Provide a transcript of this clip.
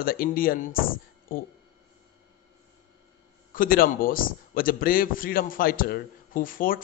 The Indians. Khudiram Bose was a brave freedom fighter who fought